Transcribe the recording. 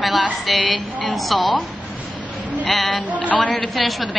My last day in Seoul, and I wanted to finish with a